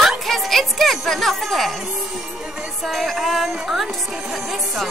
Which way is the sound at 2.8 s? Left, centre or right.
Centre.